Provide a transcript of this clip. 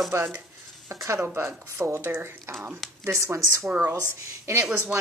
A Cuttlebug folder. This one swirls, and it was one